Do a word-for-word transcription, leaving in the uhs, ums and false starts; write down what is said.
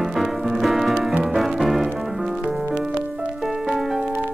(no speech)